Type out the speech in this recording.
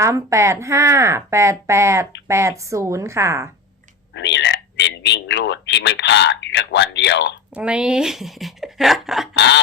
85 88 80 ค่ะ นี่แหละ เด่นวิ่งลูดที่ไม่พลาดสักวันเดียว นี่ อ้า